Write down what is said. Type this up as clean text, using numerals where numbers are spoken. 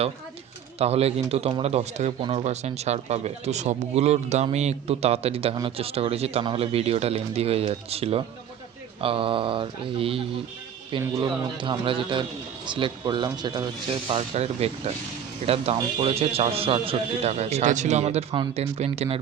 তাহলে কিন্তু তোমরা 10 থেকে 15% ছাড় পাবে। তো সবগুলোর দামই একটু তাড়াতাড়ি দেখানোর চেষ্টা করেছি, তা নাহলে ভিডিওটা লেন্দি হয়ে যাচ্ছিলো। আর এই পেনগুলোর মধ্যে আমরা যেটা সিলেক্ট করলাম সেটা হচ্ছে পার্কারের ভেক্টর। এটার দাম পড়েছে 468 টাকা। এটা ছিল আমাদের ফাউন্টেন পেন কেনার।